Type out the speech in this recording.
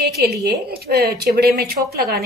के लिए चिवड़े में छोंक लगाने।